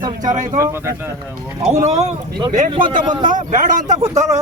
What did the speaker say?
ವಿಚಾರ ಇದು. ಅವನು ಬೇಕು ಅಂತ ಬಂದ, ಬೇಡ ಅಂತ ಗೊತ್ತ.